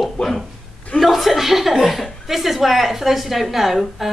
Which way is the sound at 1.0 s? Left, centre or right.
Centre.